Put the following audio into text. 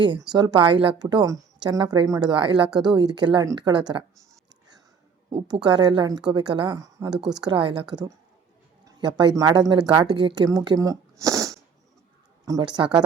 ಸ್ವಲ್ಪ ಆಯಿಲ್ ಹಾಕ್ಬಿಟ್ಟು ಚೆನ್ನಾಗಿ ಫ್ರೈ ಮಾಡೋದು. ಆಯಿಲ್ ಹಾಕೋದು ಇದಕ್ಕೆಲ್ಲ ಅಂಟ್ಕೊಳ್ಳೋ ಥರ, ಉಪ್ಪು ಖಾರ ಎಲ್ಲ ಅಂಟ್ಕೋಬೇಕಲ್ಲ, ಅದಕ್ಕೋಸ್ಕರ ಆಯಿಲ್ ಹಾಕೋದು. ಯಪ್ಪ, ಇದು ಮಾಡಾದ್ಮೇಲೆ ಘಾಟಿಗೆ ಕೆಮ್ಮು ಕೆಮ್ಮು, ಬಟ್ ಸಖತ್.